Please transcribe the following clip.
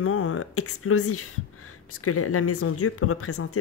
explosif, puisque la maison Dieu peut représenter